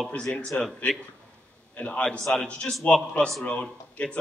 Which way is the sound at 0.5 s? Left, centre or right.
Centre.